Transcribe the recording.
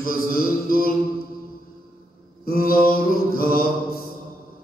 Văzându-l, l-au rugat.